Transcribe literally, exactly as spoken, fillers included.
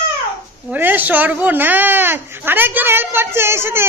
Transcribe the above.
ওরে সর্বনাশ, আরেকজন হেল্প করছে এসে।